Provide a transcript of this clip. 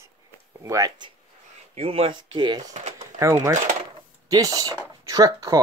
What? You must guess how much this truck costs.